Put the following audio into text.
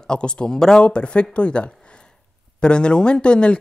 Acostumbrado, perfecto y tal. Pero en el momento en el